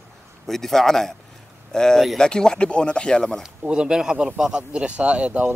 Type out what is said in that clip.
Way difaacanayaan, laakiin wax dhib oona dhex yaalla ma laha. Ugu dambeyn, waxaa balbaaqaad u diraysaa ee daawada.